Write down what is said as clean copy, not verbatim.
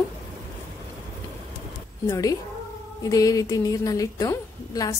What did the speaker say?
ನೋಡಿ, ಇದೇ ರೀತಿ ನೀರಿನಲ್ಲಿಟ್ಟು ಗ್ಲಾಸ್.